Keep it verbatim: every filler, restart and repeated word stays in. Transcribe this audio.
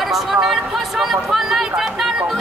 সোনার ফসল ফলায় যে তার।